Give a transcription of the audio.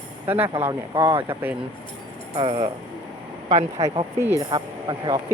ด้านหน้าของเราเนี่ยก็จะเป็น ปันไทยคอฟฟี่นะครับปันไทยคอฟฟ